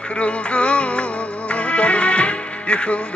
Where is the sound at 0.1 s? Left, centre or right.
Left.